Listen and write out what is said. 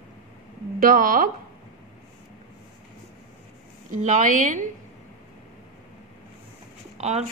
Dog, lion or